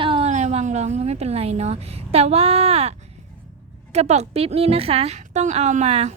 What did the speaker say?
เอาอะไรวางรองก็ไม่เป็นไรเนาะแต่ว่า กระบอกปิ๊บนี่นะคะ ต้องเอามา